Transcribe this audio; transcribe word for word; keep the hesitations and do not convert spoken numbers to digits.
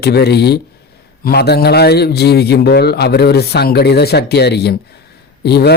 പെരുകി മതങ്ങളായി ജീവിക്കുമ്പോൾ അവരൊരു സംഘടിത ശക്തിയായിരിക്കും. ഇവർ.